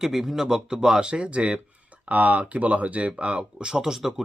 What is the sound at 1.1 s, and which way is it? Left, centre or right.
Speech, right.